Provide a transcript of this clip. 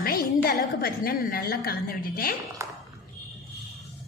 இந்த அளவுக்கு பார்த்திங்கன்னா நான் நல்லா கலந்து விட்டுட்டேன்.